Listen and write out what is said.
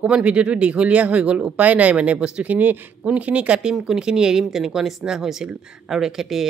অকণমান ভিডিঅ'টো দীঘলীয়া হৈ গ'ল, উপায় নাই, মানে বস্তুখিনি কোনখিনি কাটিম কোনখিনি এৰিম তেনেকুৱা নিচিনা হৈছিল। আৰু এখেতে।